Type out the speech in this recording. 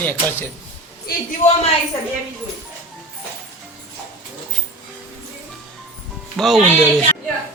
છે. એ દીવોમાં આવી છે બે બીજું. બહુ ઉંદેડું છે.